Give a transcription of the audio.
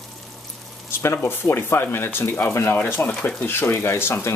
It's been about 45 minutes in the oven now. I just want to quickly show you guys something.